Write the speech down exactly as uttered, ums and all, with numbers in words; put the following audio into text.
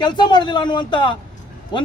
ಕೆಲಸ ಮಾಡೋದಿಲ್ಲ ಅನ್ನುವಂಥ.